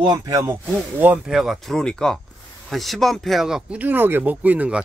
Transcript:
5A 먹고 5A가 들어오니까 한 10A가 꾸준하게 먹고 있는 것 같아요.